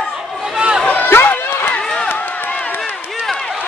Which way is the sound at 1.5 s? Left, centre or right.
Left.